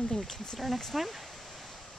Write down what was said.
Something to consider next time.